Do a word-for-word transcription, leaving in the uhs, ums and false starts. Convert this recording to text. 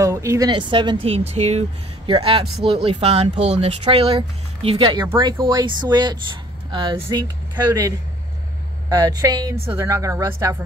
So even at seventeen two, you're absolutely fine pulling this trailer. You've got your breakaway switch, uh, zinc coated uh, chain, so they're not gonna rust out from